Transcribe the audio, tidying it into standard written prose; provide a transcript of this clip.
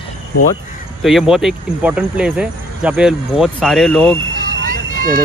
बहुत। तो ये बहुत एक इम्पोर्टेंट प्लेस है जहाँ पे बहुत सारे लोग।